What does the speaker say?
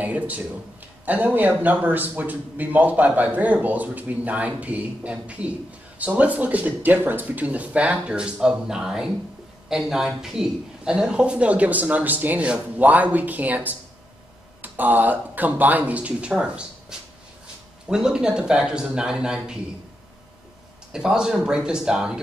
Negative 2. And then we have numbers which would be multiplied by variables, which would be 9p and p. So let's look at the difference between the factors of 9 and 9p. And then hopefully that'll give us an understanding of why we can't combine these two terms. When looking at the factors of 9 and 9p, if I was going to break this down, you